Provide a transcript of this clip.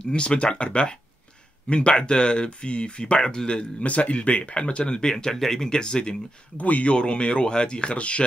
النسبة نتاع الأرباح من بعد في بعض المسائل البيع، بحال مثلا البيع نتاع اللاعبين كاع الزايدين، غويو، روميرو، هادي خرج.